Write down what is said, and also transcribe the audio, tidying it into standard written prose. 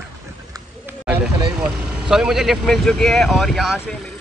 सो अभी मुझे लिफ्ट मिल चुकी है और यहाँ से मेरी।